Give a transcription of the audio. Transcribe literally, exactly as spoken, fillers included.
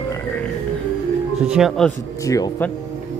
时间二十九分。